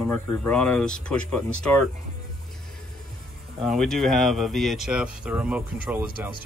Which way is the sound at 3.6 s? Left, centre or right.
Centre.